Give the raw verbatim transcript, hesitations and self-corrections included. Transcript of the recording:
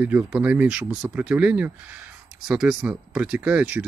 Идет по наименьшему сопротивлению, соответственно, протекая через